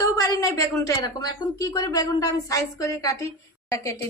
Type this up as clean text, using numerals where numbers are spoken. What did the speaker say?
পারি নাই বেগুনটা এরকম। এখন কি করে বেগুনটা আমি সাইজ করে কাটি, কেটে।